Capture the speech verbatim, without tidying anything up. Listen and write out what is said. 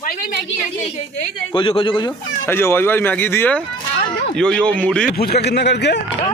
কইজো কইজো কইজো, এই যে Y Y Maggi দিয়ে ইয়ো ইয়ো মুড়ি। ফুচকা কিতনা করকে?